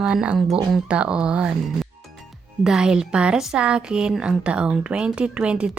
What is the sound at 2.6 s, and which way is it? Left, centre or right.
A woman's voice, centre.